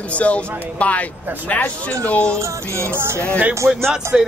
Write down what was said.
Themselves by national descent. They would not say.